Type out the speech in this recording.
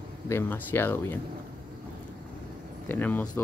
Demasiado bien. Tenemos dos.